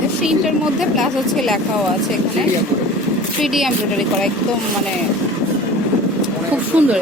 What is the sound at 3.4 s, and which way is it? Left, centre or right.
Speech, centre.